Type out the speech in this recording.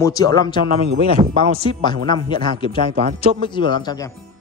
1.550.000 mic này, bao ship 7 1 năm, nhận hàng kiểm tra thanh toán, chốt mic JBL 500 cho em.